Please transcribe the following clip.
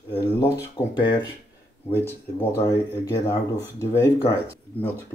A lot compared with what I get out of the waveguide.